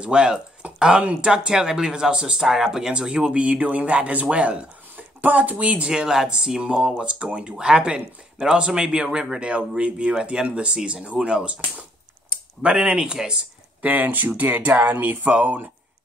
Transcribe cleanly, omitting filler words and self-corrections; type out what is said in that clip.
As well. DuckTales, I believe, is also starting up again, so he will be doing that as well. But we still have to see more what's going to happen. There also may be a Riverdale review at the end of the season. Who knows? But in any case, don't you dare die on me, phone.